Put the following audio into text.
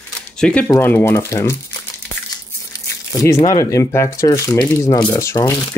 So you could run one of him. But he's not an impactor, so maybe he's not that strong.